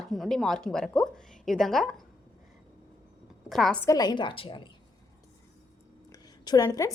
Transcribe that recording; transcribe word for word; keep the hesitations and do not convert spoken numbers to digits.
నుండి మార్కింగ్ వరకు ఈ విధంగా క్రాస్గా లైన్ డ్రా చేయాలి. చూడండి ఫ్రెండ్స్.